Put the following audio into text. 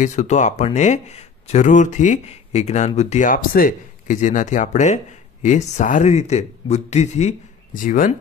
તો આપણને જરૂરથી એ જ્ઞાન બુદ્ધિ આપશે કે જેનાથી આપણે એ સારી રીતે બુદ્ધિથી જીવન.